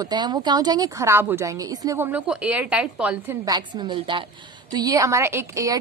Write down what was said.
होते हैं वो क्या हो जाएंगे, खराब हो जाएंगे, इसलिए वो हम लोग को air tight polythene bags में मिलता है। तो ये हमारा एक एयर